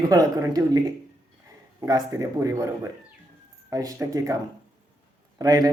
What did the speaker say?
गोळा करून ठेवली, घासते त्या पुरी बरोबर. 80% काम राहिलं.